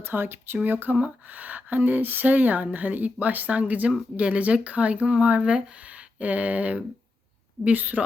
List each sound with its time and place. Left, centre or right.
0.0 s speech: right